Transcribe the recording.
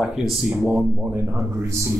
C1, one in Hungary, C.